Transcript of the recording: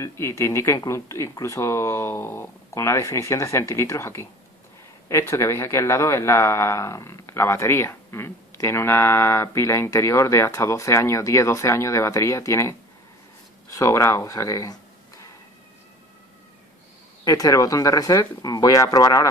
Y te indica incluso con una definición de centilitros aquí. Esto que veis aquí al lado es la batería. Tiene una pila interior de hasta 12 años, 10-12 años de batería, tiene sobrado, o sea que este es el botón de reset. Voy a probar ahora.